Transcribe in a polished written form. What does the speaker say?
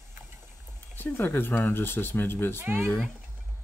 Seems like it's running just a smidge bit smoother.